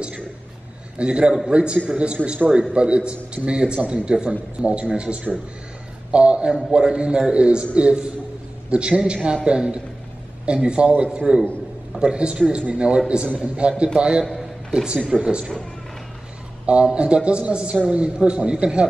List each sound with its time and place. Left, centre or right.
0.9 s a man's voice: right
11.1 s a man's voice: right
16.6 s a man's voice: right